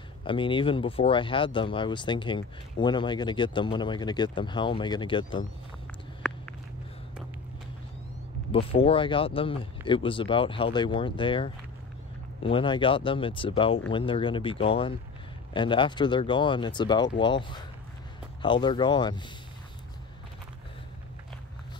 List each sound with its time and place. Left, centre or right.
0.2 s speech: centre
6.2 s a sound: centre
8.5 s speech: centre